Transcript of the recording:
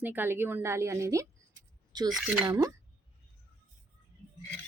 కలిగి ఉండాలి అనేది చూసుకుందాము.